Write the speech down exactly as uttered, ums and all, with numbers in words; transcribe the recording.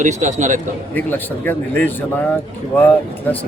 वरिष्ठ असणार आहेत का? एक लक्षात घ्या, निलेश जना किंवा इथल्या.